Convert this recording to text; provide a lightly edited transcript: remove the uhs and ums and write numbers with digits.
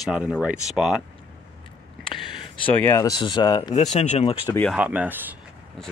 Not in the right spot. So yeah, this engine looks to be a hot mess.